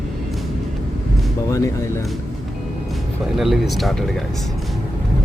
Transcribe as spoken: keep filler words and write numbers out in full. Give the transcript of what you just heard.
Bhavani Island. Finally we started, guys.